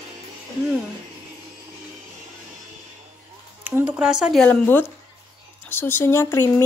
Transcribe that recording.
Untuk rasa dia lembut, susunya creamy.